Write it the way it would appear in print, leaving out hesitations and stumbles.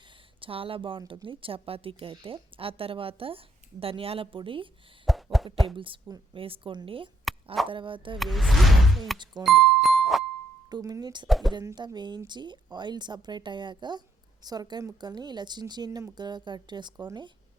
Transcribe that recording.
చాలా బాగుంటుంది చపాతీకి అయితే. ఆ తర్వాత ధనియాల పొడి 1 టేబుల్ స్పూన్ వేసుకోండి. ఆ తర్వాత వేసి వేయించుకోండి. 2 మినిట్స్ ఇదంతా వేయించి ఆయిల్ సపరేట్ అయ్యాక సొరకాయ ముక్కల్ని ఇలా చిన్న చిన్న ముక్కలుగా కట్ చేసుకొని.